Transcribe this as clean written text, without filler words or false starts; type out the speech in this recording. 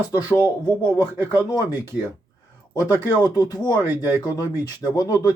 Ясно, що в умовах економіки отаке от утворення економічне, воно до